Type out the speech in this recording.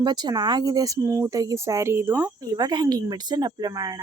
ತುಂಬ ಚೆನ್ನಾಗಿದೆ ಸ್ಮೂತಾಗಿ ಸ್ಯಾರಿ ಇದು. ಇವಾಗ hanging medicine apply ಮಾಡೋಣ.